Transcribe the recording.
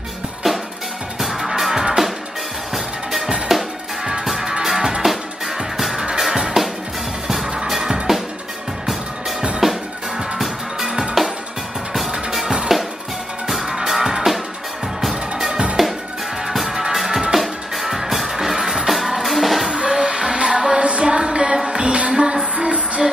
I remember when I was younger, me and my sister.